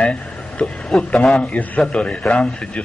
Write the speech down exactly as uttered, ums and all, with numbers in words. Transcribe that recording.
तो वो तमाम इज्जत और एहतराम से जो।